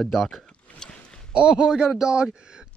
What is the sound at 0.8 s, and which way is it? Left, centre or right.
Rowboat, left.